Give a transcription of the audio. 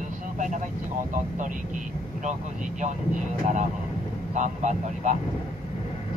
スーパー長1号鳥取行き6時47分3番乗り場。